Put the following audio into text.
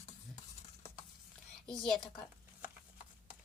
Є така.